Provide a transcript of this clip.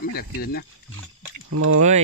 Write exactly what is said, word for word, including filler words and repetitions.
ไม่อยากจืดนะ โอ้ย